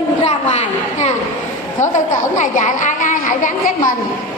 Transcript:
Ra ngoài ha. Khổ tư tưởng này dạy là ai ai hãy phán xét mình.